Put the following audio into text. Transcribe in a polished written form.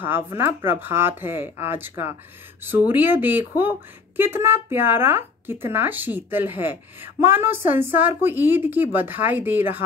सुहावना प्रभात है आज का। सूर्य देखो कितना प्यारा, कितना शीतल है, मानो संसार को ईद की बधाई दे रहा।